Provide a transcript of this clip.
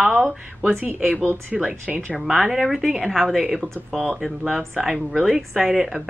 How was he able to like change her mind and everything, and how were they able to fall in love? So I'm really excited about